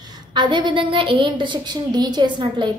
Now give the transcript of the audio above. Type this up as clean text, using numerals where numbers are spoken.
అదేవిధంగా A intersection D చేసినట్లయితే.